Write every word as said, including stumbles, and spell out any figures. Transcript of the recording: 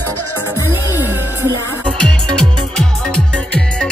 Anil.